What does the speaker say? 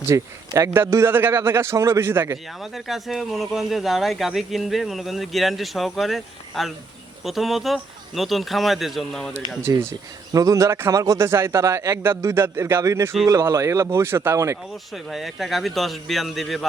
জি, এক দাঁত দুই দাঁতের গাভী আপনার কাছে সংগ্রহ বেশি থাকে। জি, আমাদের কাছে মনে করেন যে যারাই গাভী কিনবে মনে করেন যে গ্যারান্টি সহকারে, আর প্রথমত নতুন খামারদের জন্য আমাদের গাভী। জি জি, নতুন যারা খামার করতে চায় তারা এক দাঁত দুই দাঁত এর গাভী নিয়ে শুরু করলে ভালো হয়, এগুলো ভবিষ্যৎ তা অনেক। অবশ্যই ভাই, একটা গাভী 10 বিয়ান দিবে।